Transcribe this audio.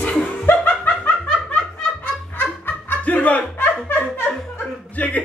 Jitterbug. Jiggy.